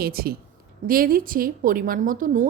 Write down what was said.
নিয়েছি। দিয়ে দিচ্ছি পরিমাণ মতো নুন।